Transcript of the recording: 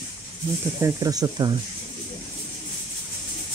Вот такая красота.